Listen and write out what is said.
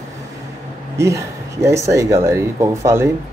E é isso aí, galera. E como eu falei,